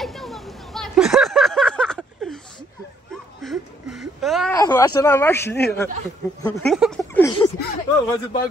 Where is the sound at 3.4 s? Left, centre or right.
Centre.